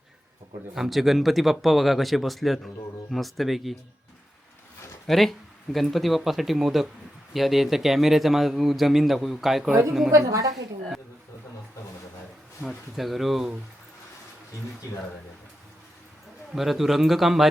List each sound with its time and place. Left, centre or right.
0.7 s a man's voice: centre
5.0 s a man's voice: centre
10.1 s a woman's voice: right
10.5 s a woman's voice: centre
12.6 s a man's voice: centre
16.6 s a man's voice: centre